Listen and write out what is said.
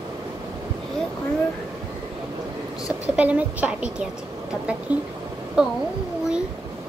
है। और सबसे पहले मैं चाय पी के आती हूँ, तब तक के लिए बाय।